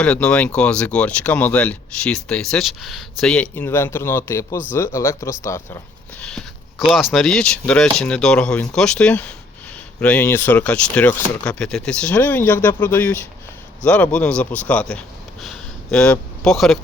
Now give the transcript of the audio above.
Огляд новенького зигорчика, модель 6000. Це є інверторного типу з електростартером. Класна річ, до речі, недорого він коштує. В районі 44-45 тисяч гривень, як де продають. Зараз будемо запускати. По